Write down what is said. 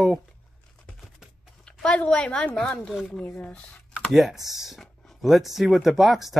By the way, my mom gave me this. Yes. Let's see what the box